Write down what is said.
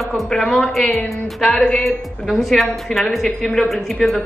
Los compramos en Target, no sé si era finales de septiembre o principios de